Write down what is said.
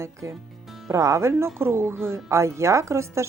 Правильно, круглий. А як розташовані?